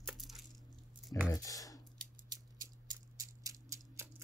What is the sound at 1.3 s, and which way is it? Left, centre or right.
Speech, centre.